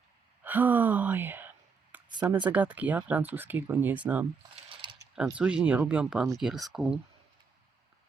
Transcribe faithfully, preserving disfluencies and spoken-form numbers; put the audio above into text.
Oj, same zagadki, ja francuskiego nie znam. Francuzi nie lubią po angielsku.